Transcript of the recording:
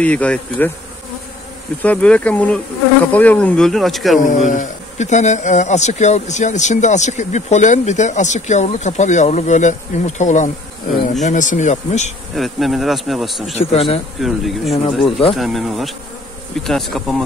İyi, gayet güzel. Lütfü abi bölerken bunu kapalı yavru mu böldün, açık yavru mu böldün? Bir tane açık yavru, yani içinde açık bir polen, bir de açık yavrulu kapalı yavrulu böyle yumurta olan memesini yapmış. Evet, memeleri asmaya başlamış. İki tane görüldüğü gibi şurada meme burada. İki tane meme var. Bir tanesi kapanmak.